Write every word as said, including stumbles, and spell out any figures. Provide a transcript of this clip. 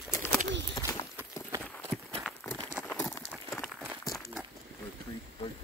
Go tree, go.